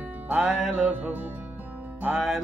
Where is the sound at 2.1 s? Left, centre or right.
Centre.